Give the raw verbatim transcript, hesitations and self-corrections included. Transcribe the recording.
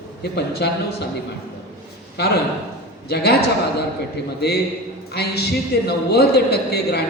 हे पंच्याण्णव साली मांडलं, कारण जगाच्या बाजारपेठेमध्ये ऐंशी ते नव्वद टक्के ग्रँड.